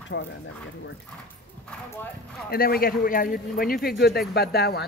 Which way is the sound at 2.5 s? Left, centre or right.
Left.